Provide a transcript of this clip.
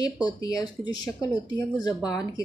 Shape होती है, उसकी जो शक्ल होती है, वो ज़बान की।